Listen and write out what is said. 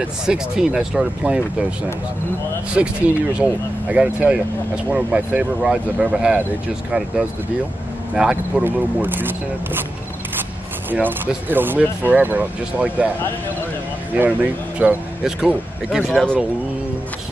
At 16, I started playing with those things. 16 years old. I got to tell you, that's one of my favorite rides I've ever had. It just kind of does the deal. Now, I could put a little more juice in it, but, you know, this it'll live forever, just like that. You know what I mean? So it's cool. It gives you that little.